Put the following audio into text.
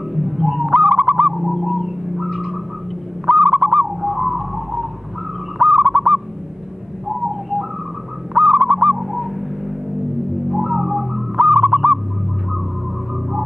(no speech)